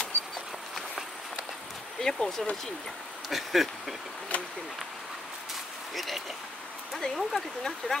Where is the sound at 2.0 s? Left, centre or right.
Centre.